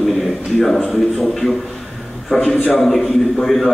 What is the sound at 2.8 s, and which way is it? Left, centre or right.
Speech, centre.